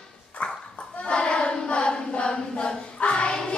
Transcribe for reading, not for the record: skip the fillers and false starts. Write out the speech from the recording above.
Badum, bum, bum, bum. Ein.